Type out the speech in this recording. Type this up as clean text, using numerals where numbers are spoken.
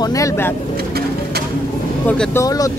Con él, ¿verdad? Porque todos los